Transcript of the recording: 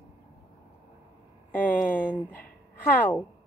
And how?